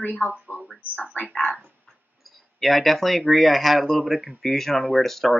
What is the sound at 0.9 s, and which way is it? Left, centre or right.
Speech, left.